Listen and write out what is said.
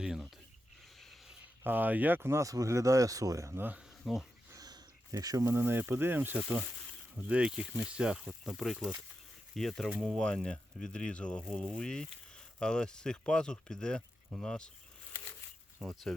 Гинути. А як в нас виглядає соя? Да? Ну, якщо ми на неї подивимося, то в деяких місцях, от, наприклад, є травмування, відрізало голову їй, але з цих пазух піде у нас оце.